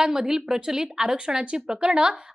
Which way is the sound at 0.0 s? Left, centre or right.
Centre.